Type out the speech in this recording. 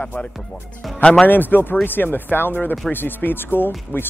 Athletic performance. Hi, my name is Bill Parisi. I'm the founder of the Parisi Speed School. We